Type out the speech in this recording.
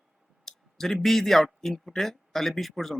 যদি 20 দিই আউট ইনপুটে তাহলে 20 পর্যন্ত।